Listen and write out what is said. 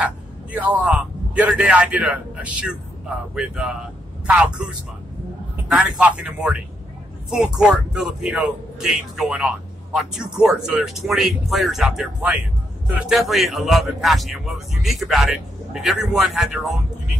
You know, the other day I did a shoot with Kyle Kuzma, 9 o'clock in the morning, full court Filipino games going on two courts. So there's 20 players out there playing. So there's definitely a love and passion. And what was unique about it is everyone had their own unique